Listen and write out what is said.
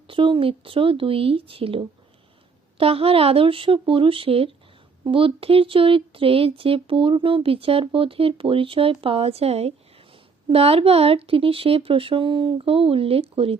মিত্র দুইই ছিল। তাহার আদর্শ পুরুষের বুদ্ধের চরিত্রে যে পূর্ণ বিচারবোধের পরিচয় পাওয়া যায়, বারবার তিনি সে প্রসঙ্গ উল্লেখ করিতেন।